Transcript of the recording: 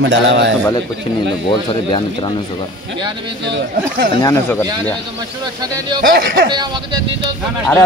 में डाला हुआ है। भले कुछ नहीं तो बोल सर 92 9300 कर 9500 कर लिया। अरे।